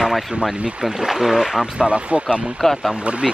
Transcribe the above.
N-am mai filmat nimic pentru că am stat la foc, am mâncat, am vorbit.